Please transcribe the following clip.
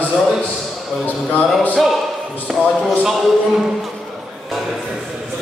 Zaliks, Oļegs Makarovs, uz āķos un.